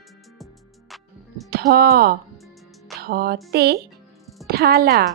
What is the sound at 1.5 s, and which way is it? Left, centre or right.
Speech, right.